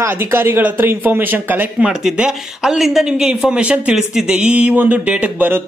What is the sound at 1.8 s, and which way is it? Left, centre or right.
Speech, centre.